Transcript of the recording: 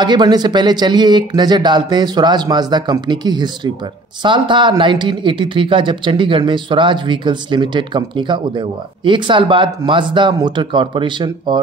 आगे बढ़ने से पहले चलिए एक नजर डालते हैं स्वराज माज़दा कंपनी की हिस्ट्री पर। साल था 1983 का, जब चंडीगढ़ में स्वराज vehicles limited company का उदय हुआ। एक साल बाद Mazda motor corporation और